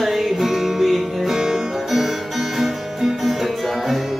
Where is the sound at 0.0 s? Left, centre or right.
Centre.